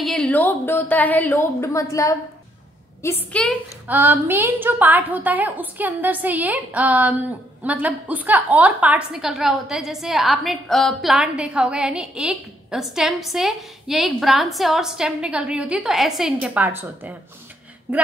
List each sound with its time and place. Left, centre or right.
0.0 s a woman's voice: centre
3.9 s a woman's voice: centre